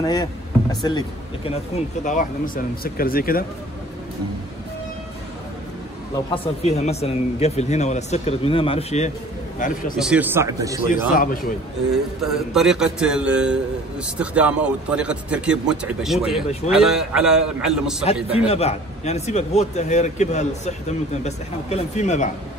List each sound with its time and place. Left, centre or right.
0.0 s speech: centre
2.0 s speech: left
6.1 s speech: centre
9.9 s speech: centre
10.9 s speech: left
11.9 s a man's voice: centre
18.5 s speech: left